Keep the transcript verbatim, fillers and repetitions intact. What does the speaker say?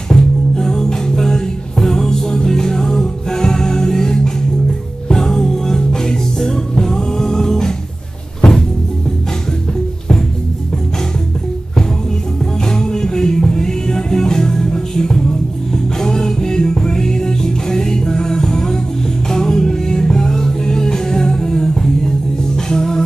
Nobody knows what we know about it. No one needs to know. Call me, call me when you made up your mind, but you won't. Caught up in the way that you played my heart. Only love could ever heal this heart.